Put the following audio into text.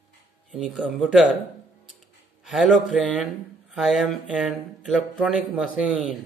यानी computer, "Hello friend, I am an electronic machine."